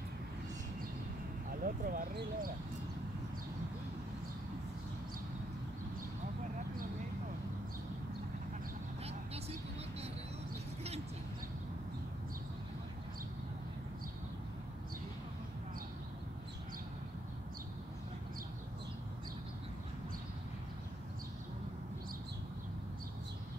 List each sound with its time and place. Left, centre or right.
1.6 s speech: right